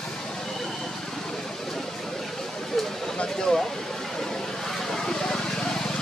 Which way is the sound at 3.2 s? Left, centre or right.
Centre.